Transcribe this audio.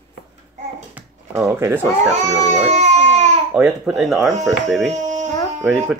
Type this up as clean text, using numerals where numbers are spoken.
Oh, okay, this one snaps in really well. Oh, you have to put in the arm first, baby. Huh? Ready to put